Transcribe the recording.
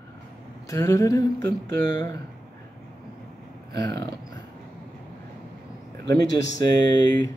Let me just say.